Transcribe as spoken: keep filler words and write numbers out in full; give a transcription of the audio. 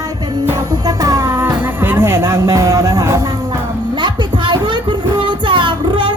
เป็นแนวตุ๊กตานะคะ เป็นแห่นางแมวนะครับ นางลำและปิดท้ายด้วยคุณครูจากโรง